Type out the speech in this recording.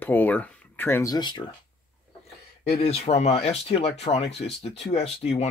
Polar transistor. It is from ST Electronics. It's the 2SD1.